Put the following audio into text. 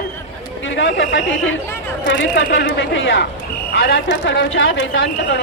गिरगाव चौपाटी येथील police control room येथे या. आराध्य कणोजा, वेदांत कणोजा.